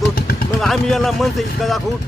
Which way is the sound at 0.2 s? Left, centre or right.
Left.